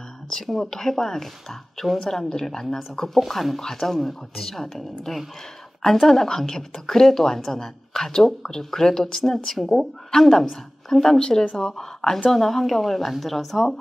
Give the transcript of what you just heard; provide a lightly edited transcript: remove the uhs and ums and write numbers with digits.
지금부터 해봐야겠다. 좋은 사람들을 만나서 극복하는 과정을 거치셔야 되는데 안전한 관계부터, 그래도 안전한 가족, 그리고 그래도 친한 친구, 상담사, 상담실에서 안전한 환경을 만들어서.